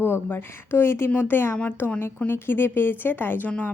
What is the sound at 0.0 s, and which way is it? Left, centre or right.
Speech, left.